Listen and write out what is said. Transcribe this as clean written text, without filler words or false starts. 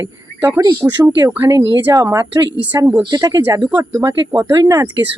তখনই কুসুমকে ওখানে নিয়ে যাওয়া মাত্রই ঈশান বলতে থাকে, জাদুকর তোমাকে কতই না আজকে।